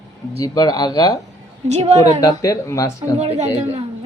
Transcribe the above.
জিহ্বার আগা উপরের দাঁতের মাঝখান থেকে।